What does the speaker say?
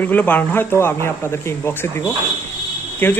গুলো বানানো হয়, তো আমি আপনাদেরকে ইনবক্সে দিব। কেউ।